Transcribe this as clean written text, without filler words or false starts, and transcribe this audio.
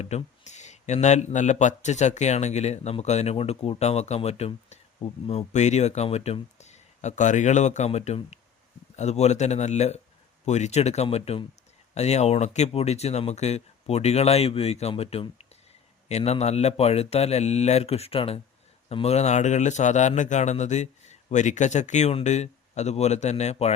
പറ്റും. എന്നാൽ നല്ല പച്ച ചക്കയാണെങ്കിൽ നമുക്കതിനെ കൊണ്ട് കൂട്ടാൻ വെക്കാൻ പറ്റും, ഉപ്പേരി വെക്കാൻ പറ്റും, കറികൾ വെക്കാൻ പറ്റും, അതുപോലെ തന്നെ നല്ല പൊരിച്ചെടുക്കാൻ പറ്റും. അതിനെ ഉണക്കി പൊടിച്ച് നമുക്ക് പൊടികളായി ഉപയോഗിക്കാൻ പറ്റും. എന്നാൽ നല്ല പഴുത്താൽ എല്ലാവർക്കും ഇഷ്ടമാണ്. നമ്മുടെ നാടുകളിൽ സാധാരണ കാണുന്നത് വരിക്ക ചക്കയുണ്ട്, അതുപോലെ തന്നെ.